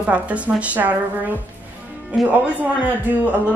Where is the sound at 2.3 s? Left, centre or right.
Right.